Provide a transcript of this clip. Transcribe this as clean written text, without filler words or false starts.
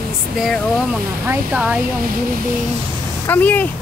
Is there, oh, mga high kaayo ang building. Come here.